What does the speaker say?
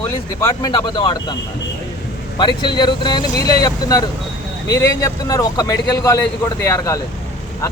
Police department అబద్ధం ఆడుతున్నారు. పరీక్షలు జరుగుతున్నాయని మీరే చెప్తున్నారు. మీరేం చెప్తున్నారు? ఒక్క మెడికల్ కాలేజ్ కూడా తయారు కాలేదు.